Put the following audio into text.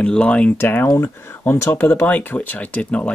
Lying down on top of the bike, which I did not like.